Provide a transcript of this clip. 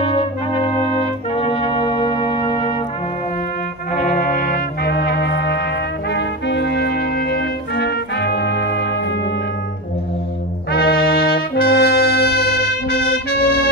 (no speech)